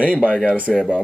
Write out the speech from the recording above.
Anybody got to say about